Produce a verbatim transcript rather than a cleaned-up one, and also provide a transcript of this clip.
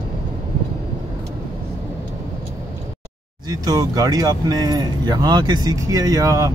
जी तो गाड़ी आपने यहाँ आके सीखी है या?